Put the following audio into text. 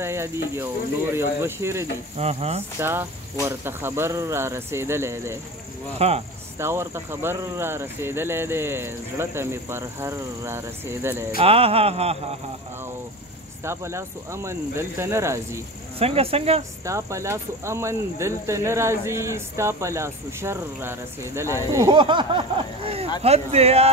یادېږي او نور یو دوه شعر دي. ستا ورته خبر را رسېدلی دی. ستا ورته خبر را رسېدلی دی، زړه ته مې پرهر را رسېدلی دی. او ستا په لاسو امن دلته نه راځي. څنګه څنګه؟ ستا په لاسو امن دلته نه راځي، ستا په لاسو شر را رسېدلی دی. حد دی.